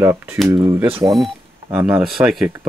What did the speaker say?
Up to this one. I'm not a psychic,